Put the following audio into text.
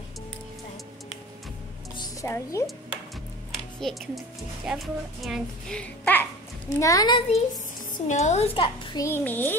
If I show you. See, it comes with the shovel, but none of these snows got pre-made.